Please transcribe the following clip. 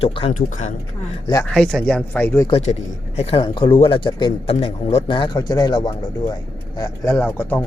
จกข้างทุกครั้ง ค่ะ และให้สัญญาณไฟด้วยก็จะดี ให้ข้างหลังเขารู้ว่าเราจะเป็นตำแหน่งของรถนะ เขาจะได้ระวังเราด้วยและเราก็ต้อง